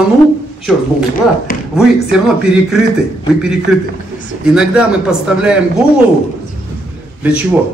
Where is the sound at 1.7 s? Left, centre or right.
Centre.